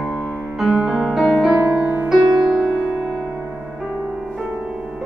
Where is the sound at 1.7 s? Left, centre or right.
Centre.